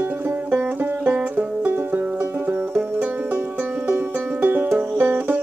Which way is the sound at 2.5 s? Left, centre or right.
Right.